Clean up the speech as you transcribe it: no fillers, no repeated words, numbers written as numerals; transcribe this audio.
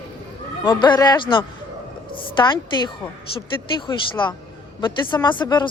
Обережно. Стань тихо, щоб ти тихо йшла, бо ти сама себе.